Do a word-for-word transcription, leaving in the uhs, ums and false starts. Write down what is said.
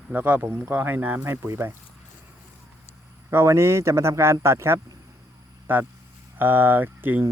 แล้วก็ผมก็ให้น้ำให้ปุ๋ยไป ก็วันนี้จะมาทำการตัดครับ ตัด กิ่ง